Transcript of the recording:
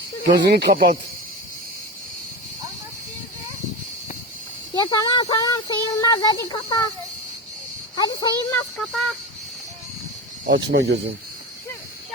Gözünü kapat. Ya tamam tamam, sayılmaz, hadi kapa. Hadi sayılmaz, kapa. Açma gözünü.